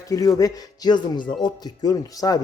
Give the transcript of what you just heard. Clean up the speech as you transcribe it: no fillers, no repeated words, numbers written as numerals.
Geliyor ve cihazımızda optik görüntü sabit.